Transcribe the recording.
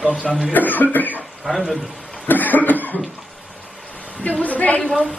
Cup सानो खायो मैले। त्यो उसकै।